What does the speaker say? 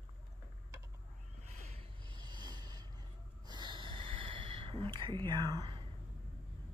Okay, yeah.